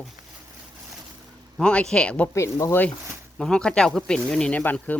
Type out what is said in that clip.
ห้องไอ้แขกบ่เป็นบ่เฮ้ย มาห้องเข้าเจ้าคือเป็นอยู่นี่ในบ้านคือ